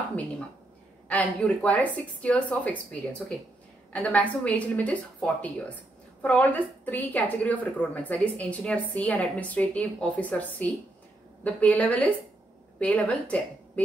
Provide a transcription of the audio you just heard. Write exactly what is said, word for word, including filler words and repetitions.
Minimum, and you require six years of experience. Okay, and the maximum age limit is forty years. For all the three category of recruitments, that is Engineer C and Administrative Officer C, the pay level is pay level ten.